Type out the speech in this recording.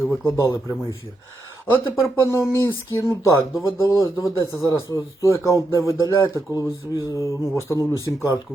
Викладали прямий ефір. Але тепер пан Мінський, ну так, доведеться зараз, той аккаунт не видаляйте, коли ви, ну, встановлю сім-картку.